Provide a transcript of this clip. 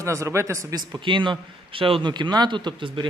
Можна зробити собі спокійно ще одну кімнату, тобто зберігати.